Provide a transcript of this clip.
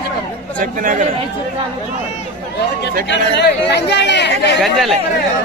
Ganja.